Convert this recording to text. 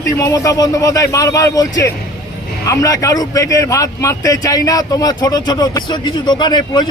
মমতা বন্দ্যোপাধ্যায় বারবার বলছেন, আমরা কারু পেটের ভাত মারতে চাই না, তোমার ছোট ছোট কিছু দোকানের প্রয়োজন।